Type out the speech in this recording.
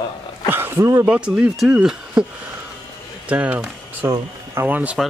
We were about to leave too. Damn. So I wanted Spider.